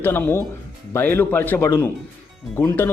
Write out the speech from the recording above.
తనము బయలుపరచబడును. గుంటను.